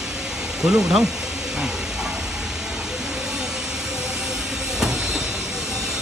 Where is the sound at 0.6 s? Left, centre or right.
Centre.